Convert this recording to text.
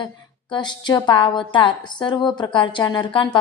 कश्चपावतार सर्व प्रकारच्या नरकांपासून.